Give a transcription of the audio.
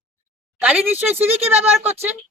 গাড়ি নিশ্চয়ই সিভিকই ব্যবহার করছে।